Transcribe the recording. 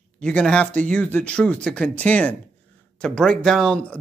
You're going to have to use the truth to contend, to break down